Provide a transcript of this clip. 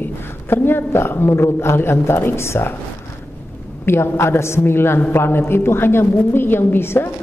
Ternyata menurut ahli antariksa, yang ada 9 planet itu hanya bumi yang bisa.